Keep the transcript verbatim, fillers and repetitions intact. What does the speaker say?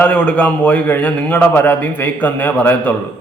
കൊടുക്കാൻ പോയി കഴിഞ്ഞാൽ നിങ്ങളുടെ പരാതിയും ഫേക്ക് എന്നേ പറയത്തുള്ളൂ.